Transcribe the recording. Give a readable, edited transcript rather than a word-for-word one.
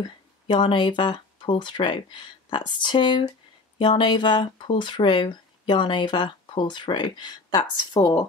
Yarn over, pull through. That's 2, yarn over, pull through, yarn over, pull through. That's 4.